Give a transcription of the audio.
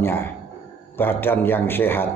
Badan yang sehat.